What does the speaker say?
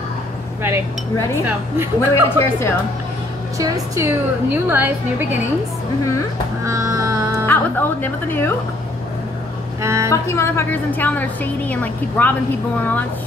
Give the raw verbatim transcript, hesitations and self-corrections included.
Ready. You ready? So. What are we gonna cheers to? Cheers to new life, new beginnings. Mm-hmm. Um, Out with the old and in with the new. And fuck you motherfuckers in town that are shady and like keep robbing people and all that.